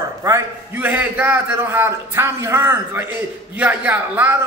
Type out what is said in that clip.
Right? You had guys that don't know how to, Tommy Hearns, like you got a lot of